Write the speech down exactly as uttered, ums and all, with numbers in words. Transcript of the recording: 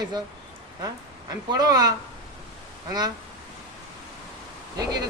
Sir? आं, आमी पडो आहा हांगा. हें कितें?